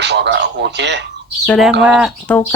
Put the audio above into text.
บอกก็โอเค แสดงว่าโต